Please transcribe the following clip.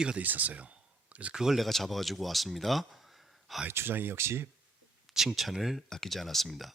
가 돼 있었어요. 그래서 그걸 내가 잡아가지고 왔습니다. 아, 추장이 역시 칭찬을 아끼지 않았습니다.